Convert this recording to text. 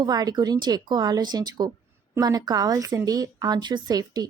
వాడి గురించి ఎక్కువ ఆలోచించుకో. మనకు కావాల్సింది అంశు సేఫ్టీ.